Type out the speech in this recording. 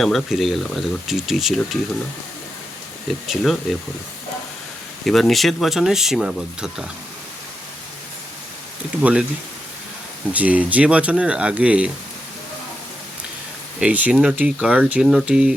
আমরা ফিরে গেলাম। দেখো, টি টি ছিল টি হলো, এফ ছিল এফ হলো। এবার নিষেধ বচনের সীমাবদ্ধতা একটু বলে দিই যে যে বচনের আগে এই চিহ্নটি, কার্ল চিহ্নটি।